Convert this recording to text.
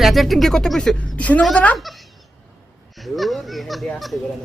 এত অ্যাক্টিং কি করতে কইছে? তুই সুন্দর মতো না। দূর, এখান দিয়ে আসতে পারে।